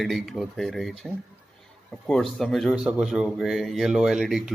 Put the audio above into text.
LED glow થઈ રહી છે. ઓફકોર્સ, તમે જોઈ શકો છો કે યલો એલઈડી.